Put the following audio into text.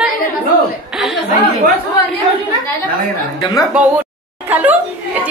বহুত খালো।